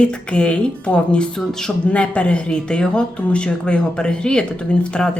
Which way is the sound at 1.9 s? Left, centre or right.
Left.